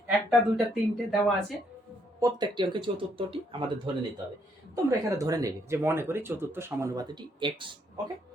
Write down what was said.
একটা, দুইটা, তিনটে দেওয়া আছে, প্রত্যেকটি অঙ্কে চতুর্থটি আমাদের ধরে নিতে হবে। তোমরা এখানে ধরে নেবে যে মনে করি চতুর্থ সমানুপাতিটি এক্স, ওকে।